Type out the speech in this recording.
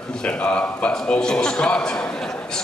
Yeah. But also Scott.